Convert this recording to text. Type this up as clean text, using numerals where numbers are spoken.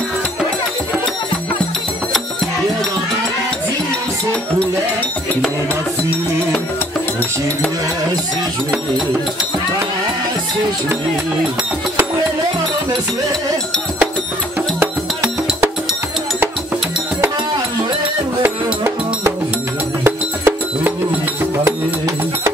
Byè nan maladi se koulè, lè m ap file, mouche byè se jwe, pa se jwe. Rele manman mesye.